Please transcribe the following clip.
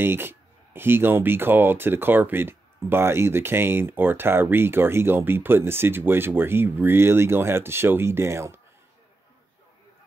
He gonna be called to the carpet by either Kane or Tyreek, or he gonna be put in a situation where he really gonna have to show he down.